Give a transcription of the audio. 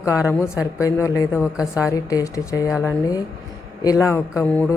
కారము సరిపోయిందో లేదో ఒకసారి టేస్ట్ చేయాలండి. ఇలా ఒక 3.